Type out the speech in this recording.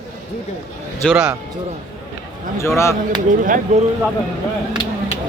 জোড়া। জোড়া। জোড়া।